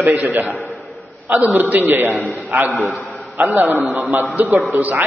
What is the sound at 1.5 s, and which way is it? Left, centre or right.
A man's voice, right.